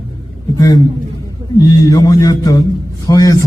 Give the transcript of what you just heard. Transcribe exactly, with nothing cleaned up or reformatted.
그때 이 염원이었던 서해선.